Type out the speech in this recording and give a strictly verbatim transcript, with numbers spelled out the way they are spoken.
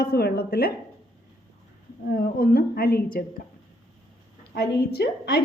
Glass വെള്ളത്തിൽ ഒന്ന് അലിയിച്ചെടുക്കാം. അലിയിച്ച് അരി.